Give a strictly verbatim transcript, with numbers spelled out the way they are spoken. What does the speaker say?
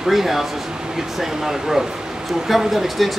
Greenhouses, you get the same amount of growth. So we'll cover that extensively.